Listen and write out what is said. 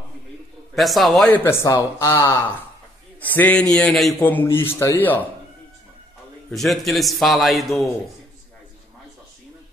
Pessoal, olha aí, pessoal, a CNN aí comunista aí, ó. O jeito que eles falam aí do...